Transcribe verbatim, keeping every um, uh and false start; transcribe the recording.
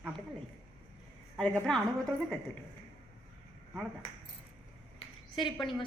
அப்படி தான் லைஃப். அதுக்கப்புறம் அனுபவத்தில் தான் கற்றுட்டு, அவ்வளோதான். சரி, இப்போ நீங்கள்.